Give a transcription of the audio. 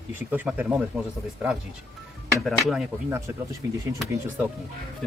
Jeśli ktoś ma termometr, może sobie sprawdzić. Temperatura nie powinna przekroczyć 55 stopni. W tym